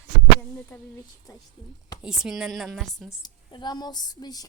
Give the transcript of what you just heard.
Ben de tabii Beşiktaşlıyım. İsminden de anlarsınız. Ramos.